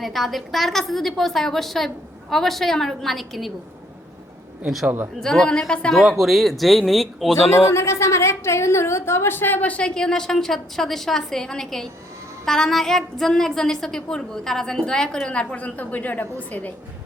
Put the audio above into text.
তার কাছে যদি পৌঁছায় অবশ্যই অবশ্যই আমার মানিককে নিব। ইনশাল্লাহ। জনগণের কাছে দোয়া করি যেই নিক ও যেন। জনগণের কাছে আমার একটাই অনুরোধ, অবশ্যই অবশ্যই কেউ না সংসদ সদস্য আছে অনেকেই, তারা না একজন একজনের চোখে পড়বো, তারা যেন দয়া করে ওনার পর্যন্ত ভিডিওটা পৌঁছে দেয়।